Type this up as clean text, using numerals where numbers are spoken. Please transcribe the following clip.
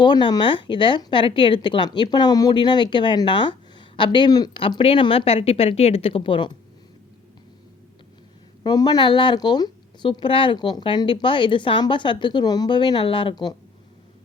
நம்ம இதை பெரட்டி எடுத்துக்கலாம். இப்போ நம்ம மூடினா வைக்க வேண்டாம், அப்படியே அப்படியே நம்ம பெரட்டி பெரட்டி எடுத்துக்க போகிறோம். ரொம்ப நல்லாயிருக்கும், சூப்பராக இருக்கும். கண்டிப்பாக இது சாம்பார் சாதத்துக்கு ரொம்பவே நல்லாயிருக்கும்.